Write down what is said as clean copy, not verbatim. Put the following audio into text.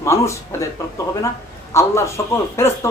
মানুষ হেদায়েত প্রাপ্ত হবে না, আল্লাহর সকল ফেরেশতা।